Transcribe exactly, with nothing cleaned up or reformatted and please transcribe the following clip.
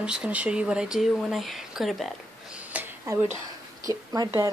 I'm just gonna show you what I do when I go to bed. I would get my bed.